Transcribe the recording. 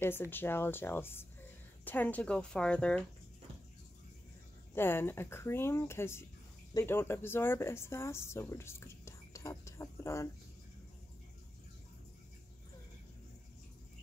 Is a gel. Gels tend to go farther than a cream because they don't absorb as fast. So we're just gonna tap, tap, tap it on.